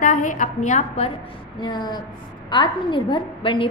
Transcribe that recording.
है अपने आप पर आत्मनिर्भर बनने।